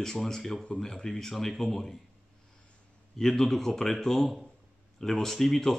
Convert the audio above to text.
Slovenskej obchodnej a priemyselnej komory. Jednoducho preto, lebo s týmito